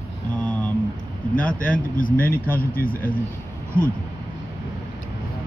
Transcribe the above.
Did not end with many casualties as it could.